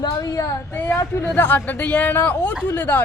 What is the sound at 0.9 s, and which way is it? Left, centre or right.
Speech, left.